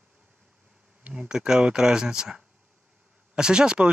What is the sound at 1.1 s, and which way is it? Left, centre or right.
Speech, centre.